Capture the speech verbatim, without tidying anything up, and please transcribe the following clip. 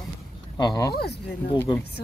Aha. Ozbiljno. Boga mi.